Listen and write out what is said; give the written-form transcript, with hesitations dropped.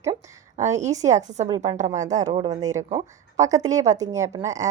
ஈஸியாக அக்சசபிள் பண்ணுற மாதிரி தான் ரோடு வந்து இருக்கும். பக்கத்துலேயே பார்த்தீங்க அப்படின்னா.